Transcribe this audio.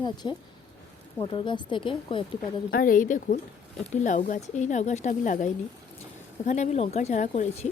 আছে মটর গাছ থেকে কয়েকটি পাতা। আর এই দেখুন একটি লাউ গাছ, এই লাউ গাছটা আমি লাগাইনি, এখানে আমি লঙ্কার চারা করেছি।